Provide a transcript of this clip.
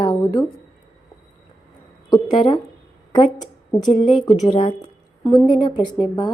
ಯಾವುದು? ಉತ್ತರ: ಕಚ್ ಜಿಲ್ಲೆ, ಗುಜರಾತ್. ಮುಂದಿನ ಪ್ರಶ್ನೆ.